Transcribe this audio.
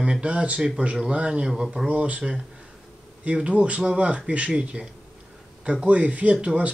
Рекомендации, пожелания, вопросы. И в двух словах пишите, какой эффект у вас.